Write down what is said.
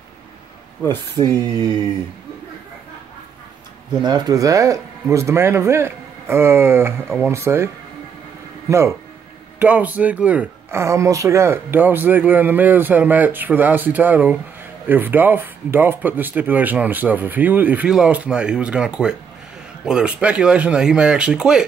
Let's see. Then after that was the main event. I want to say. No. Dolph Ziggler. I almost forgot. Dolph Ziggler and The Miz had a match for the IC title. If Dolph put the stipulation on himself, if he lost tonight, he was going to quit. Well, there's speculation that he may actually quit.